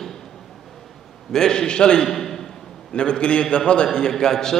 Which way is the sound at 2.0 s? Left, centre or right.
Centre.